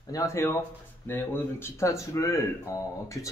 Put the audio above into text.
안녕하세요. 네, 오늘은 기타 줄을 교체.